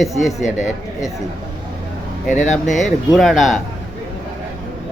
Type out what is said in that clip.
AC AC, এটা AC, এটার আপনার গোড়াটা।